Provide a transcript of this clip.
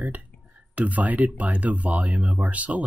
Divided by the volume of our solenoid.